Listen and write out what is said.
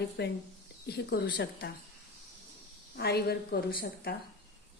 Paint हे करू शकता, आरीवर्क करू शकता.